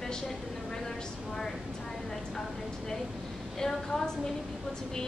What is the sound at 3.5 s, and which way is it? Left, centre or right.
Speech, centre.